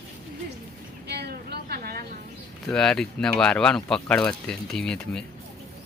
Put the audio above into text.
તો આ રીતના વારવાનું, પકડવા તે ધીમે ધીમે.